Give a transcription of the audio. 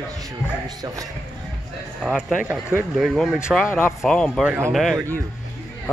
You should record yourself. I think I could do it. You want me to try it? I fall and break my neck. I'll record you.